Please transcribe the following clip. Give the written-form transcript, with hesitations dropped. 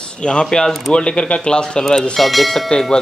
यहाँ पे आज डुअल डेकर का क्लास चल रहा है, जैसा आप देख सकते हैं। एक बार।